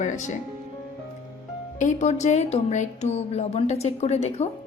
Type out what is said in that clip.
আসে। এই পর্যায়ে তোমরা একটু লবণটা চেক করে দেখো।